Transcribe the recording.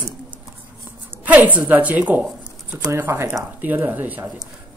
配子的结果，这中间画太大了，第二对这里小一点。